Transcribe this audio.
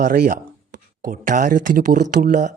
പറയാം. കൊട്ടാരത്തിനു പുറത്തുള്ള